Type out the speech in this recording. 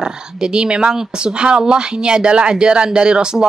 Jadi memang subhanallah, ini adalah ajaran dari Rasulullah.